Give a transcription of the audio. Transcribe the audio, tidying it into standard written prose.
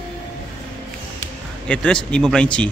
Atlas 15 inci.